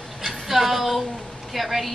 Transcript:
So get ready.